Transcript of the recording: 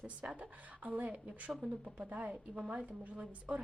Свято, але якщо воно попадає і ви маєте можливість.